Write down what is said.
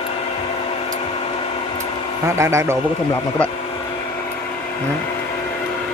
Đó, đang đổ vô cái thùng lọc mà các bạn. Đó.